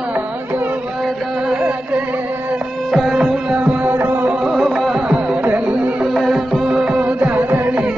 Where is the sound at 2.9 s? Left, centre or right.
Centre.